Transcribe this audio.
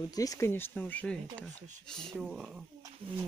Вот здесь, конечно, уже это все. Ну,